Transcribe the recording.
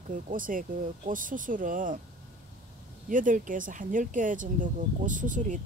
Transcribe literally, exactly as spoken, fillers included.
그 꽃의 그 꽃 수술은 여덟 개에서 한 열 개 정도 그 꽃 수술이.